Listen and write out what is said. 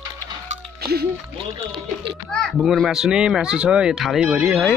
बुङ्गुर मासु नै मासु छ यो थालैभरि है।